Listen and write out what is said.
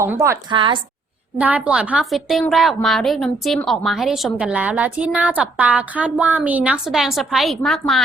ของบรอดคาสต์ได้ปล่อยภาพ fitting แรกออกมาเรียกน้ำจิ้มออกมาให้ได้ชมกันแล้ว และที่น่าจับตาคาดว่ามีนักแสดงเซอร์ไพรส์อีกมากมาย